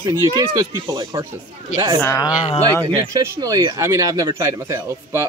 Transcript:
In the UK, it's because people like horses. Yes. That is, like, nutritionally, I mean, I've never tried it myself, but